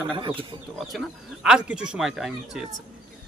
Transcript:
এখন লোকেট করতে পারছি না, আর কিছু সময় টাইম চেয়েছে।